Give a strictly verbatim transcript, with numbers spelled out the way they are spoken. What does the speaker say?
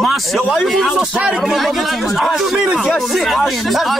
Yo, why you moving so static? What you mean it's your shit? That's